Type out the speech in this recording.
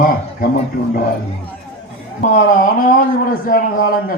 கம்மட்டு உண்டு. அனாதி வரிசையான காலங்கள்.